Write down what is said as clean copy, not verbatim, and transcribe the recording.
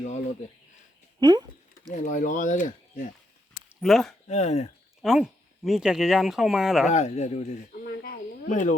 ล้อรถเลย หืม เนี่ยรอยล้อแล้วเนี่ย เหรอ เออเนี่ย เอ้า มีจักรยานเข้ามาเหรอ ได้เนี่ยดูดิ เอามาได้เลย ไม่รู้